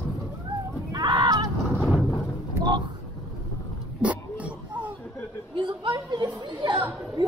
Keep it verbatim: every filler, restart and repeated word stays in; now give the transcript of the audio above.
Ah! Och. Wieso wollen wir die Viecher?